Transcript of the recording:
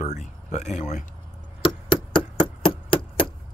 Dirty, but anyway.